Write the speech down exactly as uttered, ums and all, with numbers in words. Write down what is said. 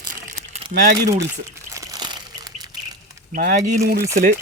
Maggi noodles. Maggi നൂഡിൽസിൽ.